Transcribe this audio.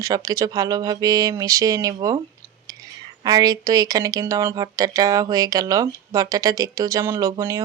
সব কিছু ভালোভাবে মিশিয়ে নেব। আর এই তো এখানে কিন্তু আমার ভর্তাটা হয়ে গেল। ভর্তাটা দেখতেও যেমন লোভনীয়।